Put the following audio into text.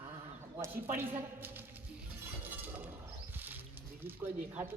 હા, ઓછી પડી છે. બીજું કોઈ દેખાતું.